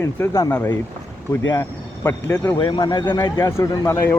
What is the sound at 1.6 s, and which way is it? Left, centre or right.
Speech, left.